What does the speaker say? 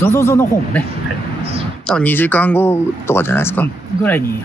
ゾゾゾの方もね、多分2時間後とかじゃないですか。ぐらいに。